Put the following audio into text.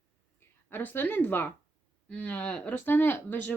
Рослини 2. Рослини.